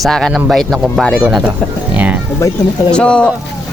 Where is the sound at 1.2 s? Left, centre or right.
Centre.